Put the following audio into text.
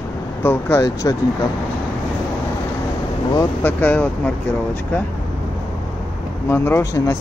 Толкает четенько. Вот такая вот маркировочка. Монроши на.